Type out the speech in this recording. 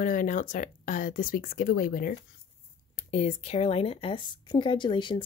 Want to announce our this week's giveaway winner is Carolina S. Congratulations,